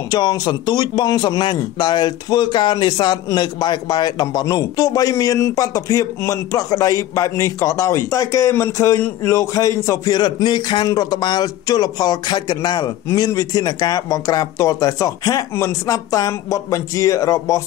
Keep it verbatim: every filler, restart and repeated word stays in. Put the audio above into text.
ចងសន្ទូចបងសំណាញ់ដែលធ្វើការនេសាទនៅក្បែរក្បែរតំបន់នោះ។ ទោះបីមានបាតុភាពមិនប្រក្រតីបែបនេះក៏ដោយ តែគេមិនឃើញលោកហេងសុភារិទ្ធនាយខណ្ឌរដ្ឋបាលជលផលខេត្តកណ្ដាលមានវិធានការបង្ក្រាបទាល់តែសោះ ហាក់មិនស្ដាប់តាមបទបញ្ជារបស់